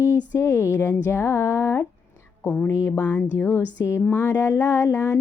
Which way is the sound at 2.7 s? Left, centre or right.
Left.